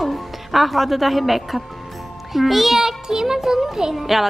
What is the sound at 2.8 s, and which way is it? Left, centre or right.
Music, centre.